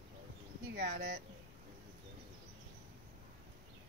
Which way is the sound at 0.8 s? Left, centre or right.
Right.